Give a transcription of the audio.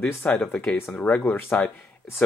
This side of the case, on the regular side. So.